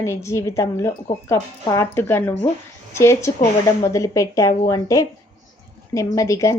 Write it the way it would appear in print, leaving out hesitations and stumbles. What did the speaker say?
నీ జీవితంలో ఒక్కొక్క పార్టుగా నువ్వు చేర్చుకోవడం మొదలుపెట్టావు అంటే నెమ్మదిగా.